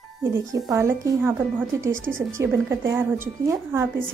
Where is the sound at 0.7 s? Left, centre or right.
Right.